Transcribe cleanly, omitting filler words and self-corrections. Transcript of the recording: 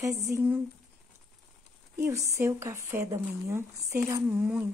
Cafezinho. E o seu café da manhã será muito.